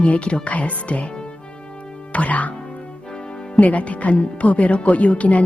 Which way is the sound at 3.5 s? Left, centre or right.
Left.